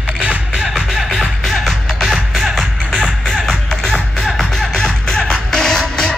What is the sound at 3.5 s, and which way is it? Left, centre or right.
Music, centre.